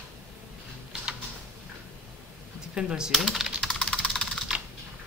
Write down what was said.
Dependency.